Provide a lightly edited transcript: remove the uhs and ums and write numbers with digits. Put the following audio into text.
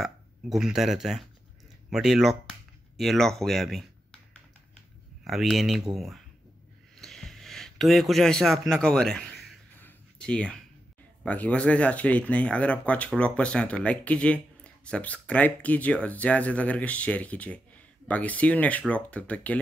घूमता रहता है, बट ये लॉक हो गया अभी ये नहीं घूमा। तो ये कुछ ऐसा अपना कवर है, ठीक है। बाकी बस गाइस आज के लिए इतना ही। अगर आपको आज का ब्लॉग पसंद है तो लाइक कीजिए, सब्सक्राइब कीजिए और ज़्यादा से ज़्यादा करके शेयर कीजिए। बाकी सी you next blog, तब तक के लिए।